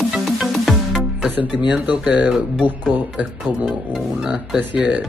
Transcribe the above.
El sentimiento que busco es como una especie